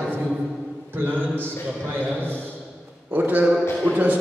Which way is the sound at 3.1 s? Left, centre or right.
Right.